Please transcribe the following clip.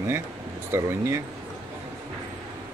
Двусторонние.